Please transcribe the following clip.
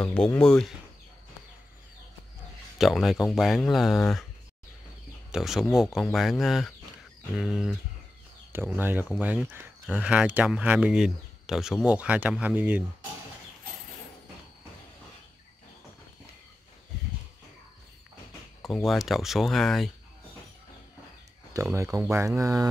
Gần 40. Chậu này con bán là chậu số 1 con bán chậu này là con bán 220.000, chậu số 1 220.000. Con qua chậu số 2. Chậu này con bán.